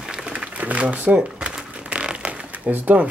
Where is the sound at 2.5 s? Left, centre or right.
Right.